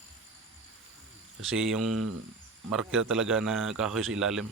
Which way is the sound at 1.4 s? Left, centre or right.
Centre.